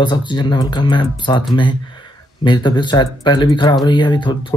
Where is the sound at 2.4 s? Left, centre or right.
Centre.